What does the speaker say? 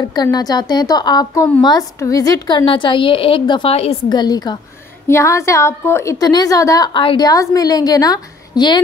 करना चाहते हैं तो आपको मस्ट विज़िट करना चाहिए एक दफ़ा इस गली का। यहाँ से आपको इतने ज़्यादा आइडियाज़ मिलेंगे ना, ये।